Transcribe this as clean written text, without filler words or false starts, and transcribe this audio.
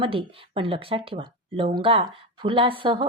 पण लक्षात ठेवा, लवंगा फुलासह.